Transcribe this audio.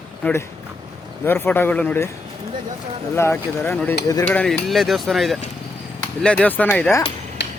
ನೋಡಿ, ದೇವ್ರ ಫೋಟೋಗಳು ನೋಡಿ, ಎಲ್ಲ ಹಾಕಿದ್ದಾರೆ ನೋಡಿ. ಎದುರುಗಡೆ ಇಲ್ಲೇ ದೇವಸ್ಥಾನ ಇದೆ, ಇಲ್ಲೇ ದೇವಸ್ಥಾನ ಇದೆ.